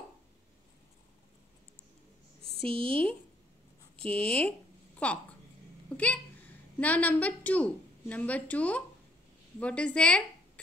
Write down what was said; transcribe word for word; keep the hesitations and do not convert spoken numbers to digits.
C K, cock. Okay. Now number two. Number two, what is there?